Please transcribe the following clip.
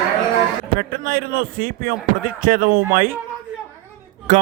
പെട്ടെന്നായിരുന്നു CPM പ്രതിഷേധവുമായി.